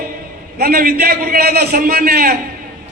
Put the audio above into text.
ನನ್ನ ವಿದ್ಯಾಗುರುಗಳಾದ ಸನ್ಮಾನ್ಯ.